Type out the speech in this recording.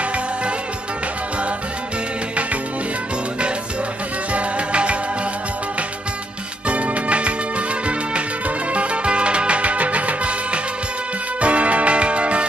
Tamɣart-nni yemmut-as uḥenjar.